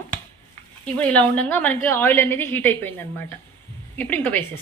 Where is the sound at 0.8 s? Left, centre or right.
Centre.